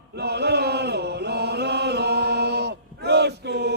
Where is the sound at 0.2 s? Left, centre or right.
Right.